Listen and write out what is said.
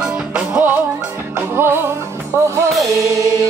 Oh, oh, oh, oh, oh.